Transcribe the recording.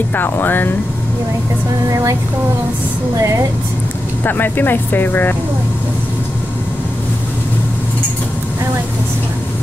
Like that one. You like this one? And I like the little slit. That might be my favorite. I like this one. I like this one.